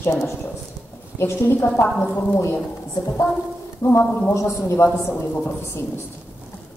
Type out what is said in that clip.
Ще на щось. Якщо лікар так не формує запитань, ну, мабуть, можна сумніватися у його професійності.